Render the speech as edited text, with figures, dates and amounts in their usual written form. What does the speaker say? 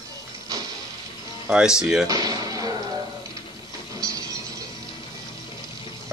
I see ya.